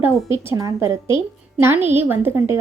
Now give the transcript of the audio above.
ಉಪ್ಪಿಟ್ಟು ಚೆನ್ನಾಗಿ ಬರುತ್ತೆ. ನಾನಿಲ್ಲಿ 1 ಗಂಟೆ.